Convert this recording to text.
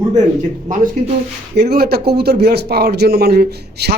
ঘুরবেন যে মানুষ কিন্তু এরকম একটা কবুতর ভিউয়ার্স পাওয়ার জন্য মানুষ।